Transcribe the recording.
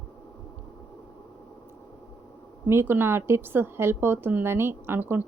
మీకు నా tips help అవుతుందని అనుకుంటున్నాను.